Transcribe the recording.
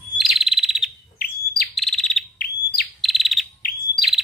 (no speech)